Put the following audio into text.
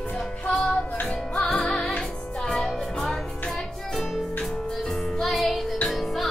The color and line, style and architecture, the display, the design.